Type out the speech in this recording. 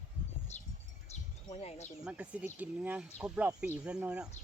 หัวใหญ่เนาะตัวนี้ มันก็สิได้กินนะครบรอบปีเพื่อนน้อยเนาะ